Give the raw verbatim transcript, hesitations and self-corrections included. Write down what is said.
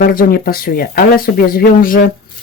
Bardzo nie pasuje, ale sobie zwiążę.